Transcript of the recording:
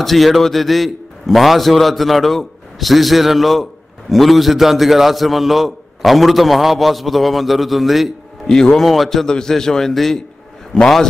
మార్చి 7వ తేదీ మహాశివరాత్రి నాడు శ్రీశైలంలో ములుగు సిద్ధాంతి గారి ఆశ్రమంలో అమృత మహాపాశుపత హోమం జరుగుతుంది. ఈ హోమం అత్యంత విశేషమైంది.